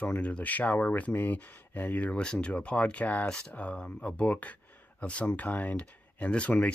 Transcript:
Phone into the shower with me and either listen to a podcast, a book of some kind. And this one makes